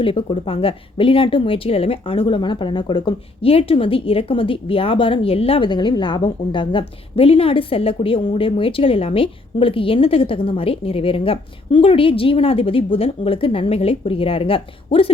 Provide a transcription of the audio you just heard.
ஒத்துழைப்பு கொடுப்பாங்க. வெளிநாட்டு முயற்சிகள் எல்லாமே அனுகூலமான பலனை கொடுக்கும். ஏற்றுமதி, இறக்குமதி, வியாபாரம் எல்லா விதங்களையும் லாபம் உண்டாங்க. வெளிநாடு செல்லக்கூடிய உங்களுடைய முயற்சிகள் எல்லாமே உங்களுக்கு எண்ணத்துக்கு தகுந்த மாதிரி நிறைவேறுங்க. உங்களுடைய ஜீவனாதிபதி புதன் உங்களுக்கு நன்மைகளை புரிகிறாருங்க. ஒரு சில